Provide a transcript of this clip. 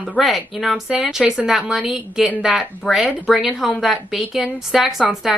The reg, you know what I'm saying? Chasing that money, getting that bread, bringing home that bacon, stacks on stacks.